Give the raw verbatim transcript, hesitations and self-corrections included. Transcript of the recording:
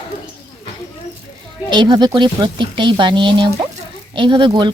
এইভাবে করে প্রত্যেকটাই বানিয়ে নেব। এইভাবে গোল।